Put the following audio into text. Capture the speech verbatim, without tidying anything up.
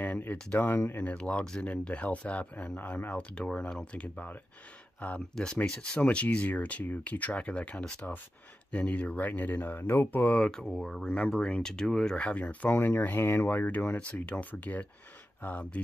And it's done, and it logs it into the health app, and I'm out the door and I don't think about it. Um, this makes it so much easier to keep track of that kind of stuff than either writing it in a notebook or remembering to do it or have your phone in your hand while you're doing it so you don't forget. Um, these